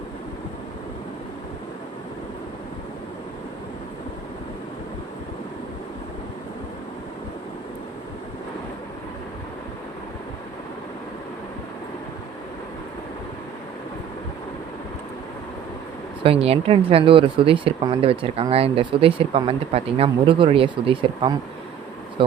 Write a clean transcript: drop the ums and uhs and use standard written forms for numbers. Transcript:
So இங்கே என்ட்ரன்ஸ்ல வந்து ஒரு சுதை சிற்பம் வந்து வச்சுருக்காங்க. இந்த சுதை சிற்பம் வந்து பார்த்திங்கன்னா முருகருடைய சுதை சிற்பம். ஸோ